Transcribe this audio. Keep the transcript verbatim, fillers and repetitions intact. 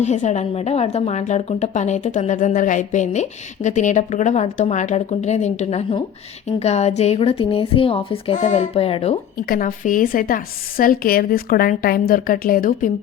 చేశాడు అనమాట. వాడితో మాట్లాడుకుంటూ పని అయితే తొందర తొందరగా అయిపోయింది. ఇంకా తినేటప్పుడు కూడా వాడితో మాట్లాడుకుంటూనే తింటున్నాను. ఇంకా జై కూడా తినేసి ఆఫీస్కి అయితే వెళ్ళిపోయాడు. ఇంకా నా ఫేస్ అయితే అస్సలు కేర్ తీసుకోవడానికి టైం దొరకట్లేదు. పింపుల్.